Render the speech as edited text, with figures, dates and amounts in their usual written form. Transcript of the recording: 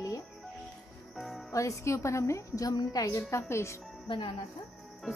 लिए। और इसके ऊपर हमने जो हमने टाइगर का फेस बनाना था।